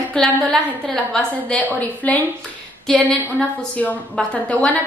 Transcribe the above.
Mezclándolas entre las bases de Oriflame tienen una fusión bastante buena.